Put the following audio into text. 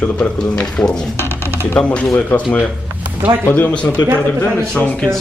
Щодо порядку денного форуму. І там, можливо, якраз ми Давайте подивимося на той порядок денний п'яте питання, в самому шосте. Кінці.